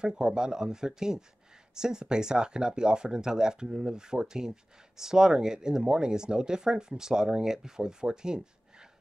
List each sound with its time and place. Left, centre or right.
0.0 s speech: right